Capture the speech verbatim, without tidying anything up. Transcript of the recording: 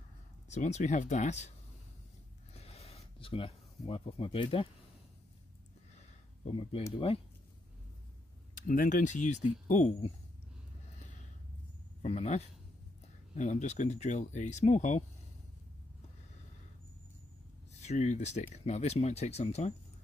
So once we have that, I'm just gonna wipe off my blade there, put my blade away. I'm then going to use the awl from my knife, and I'm just going to drill a small hole through the stick. Now this might take some time.